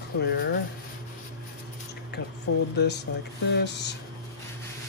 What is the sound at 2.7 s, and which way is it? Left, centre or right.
Speech, left.